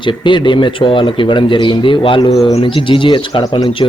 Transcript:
చెప్పి డిఎంహెచ్ఓ వాళ్ళకి ఇవ్వడం జరిగింది. వాళ్ళు నుంచి జీజీహెచ్ కడప నుంచి.